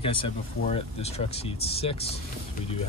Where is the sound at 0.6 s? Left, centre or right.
Left.